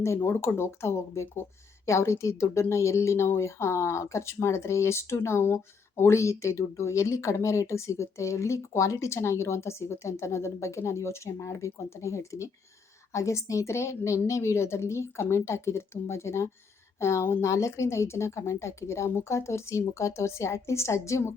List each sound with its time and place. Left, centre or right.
0.3 s a woman's voice: left